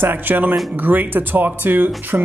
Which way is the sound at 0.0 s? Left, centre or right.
Right.